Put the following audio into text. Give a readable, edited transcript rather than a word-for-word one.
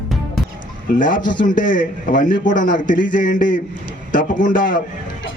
Lapses ఉంటే అవన్నీ కూడా నాకు తెలియజేయండి. తప్పకుండా.